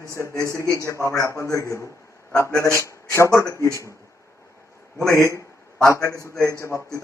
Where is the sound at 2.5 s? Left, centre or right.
Right.